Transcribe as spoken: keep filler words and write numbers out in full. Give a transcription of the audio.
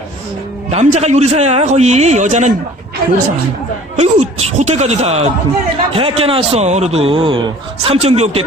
남자가 요리사야, 거의. 여자는 요리사 아니야. 아이고, 호텔 가도 다 대학교 나왔어. 그래도 삼청교육대.